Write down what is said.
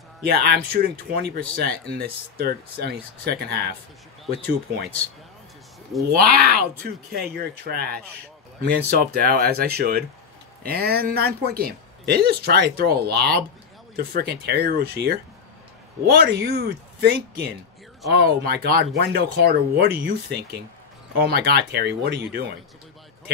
Yeah, I'm shooting 20% in this second half with 2 points. Wow, 2K, you're trash. I'm getting subbed out, as I should. And 9-point game. They just try to throw a lob to freaking Terry Rozier? What are you thinking? Oh my God, Wendell Carter, what are you thinking? Oh my God, Terry, what are you doing?